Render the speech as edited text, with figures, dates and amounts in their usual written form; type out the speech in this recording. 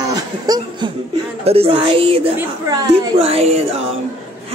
What is this? Fried, Deep fried. Deep fried.